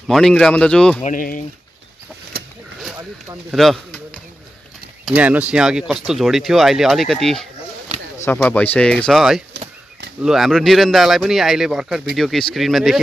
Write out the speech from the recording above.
Morning Ram दाजु। Morning. र यहाँ हेर्नुहोस्, यहाँ अघि कस्तो झोडी थियो, अहिले अलिकति सफा भइसकेको छ है। लु हाम्रो निरेन दालाई पनि अहिले भर्खर भिडियोको स्क्रिनमा देखेँ।